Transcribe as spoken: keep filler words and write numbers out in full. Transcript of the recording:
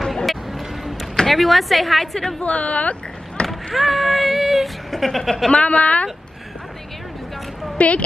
Everyone say hi to the vlog. Hi. Mama. I think Aaron just got a call. Big.